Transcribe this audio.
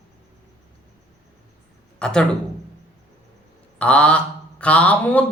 అతడు ఆ.